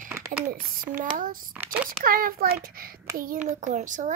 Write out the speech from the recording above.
And it smells just kind of like the unicorn. So